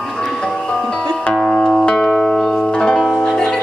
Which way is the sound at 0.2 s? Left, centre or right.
Centre.